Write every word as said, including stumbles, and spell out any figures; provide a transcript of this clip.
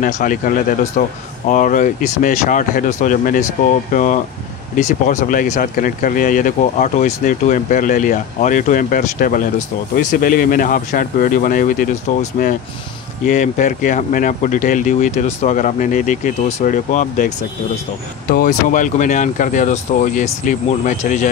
खाली कर लेते हैं दोस्तों। और इसमें शॉर्ट है दोस्तों, जब मैंने इसको D C power supply के साथ कनेक्ट कर लिया, ये देखो ऑटो इसने टू एम्पेयर ले लिया और ये two ampere stable है दोस्तों। तो इससे पहले भी मैंने हाफ शॉर्ट पे वीडियो बनाई हुई थी दोस्तों, उसमें ये एम्पेयर के मैंने आपको डिटेल दी हुई थी दोस्तों। अगर आपने नहीं देखी तो उस वीडियो को आप देख सकते हो दोस्तों। तो इस मोबाइल को मैंने ऑन कर दिया दोस्तों, ये स्लीप मोड में चली जाए।